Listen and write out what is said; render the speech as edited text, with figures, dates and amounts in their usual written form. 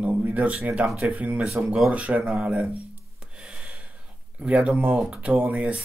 No, widocznie tamte filmy są gorsze, no ale wiadomo, kto on jest.